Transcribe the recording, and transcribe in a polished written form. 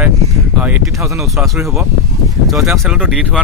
80,000 ওচৰা ওচৰি হ'ব। চ' তেওঁ চেনেলটো ডিলিট হোৱা।